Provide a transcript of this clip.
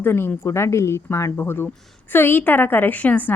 Name ಕೂಡ delete ಮಾಡಬಹುದು. So ಈ ಥರ ಕರೆಕ್ಷನ್ಸ್ನ.